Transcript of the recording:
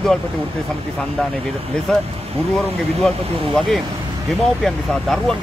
විදුහල්පති වෘත්තීය සමිති සන්ධානයේ ලෙස ගුරුවරුන්ගේ විදුහල්පතිවරු වගේම දෙමව්පියන්ගේ සහ දරුවන්ගේ.